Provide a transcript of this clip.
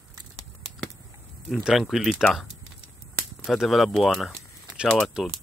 In tranquillità. Fatevela buona. Ciao a tutti.